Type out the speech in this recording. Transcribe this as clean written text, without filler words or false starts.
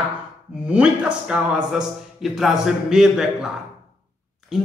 muitas casas e trazer medo, é claro.